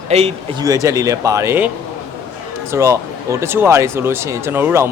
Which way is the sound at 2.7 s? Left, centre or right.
Centre.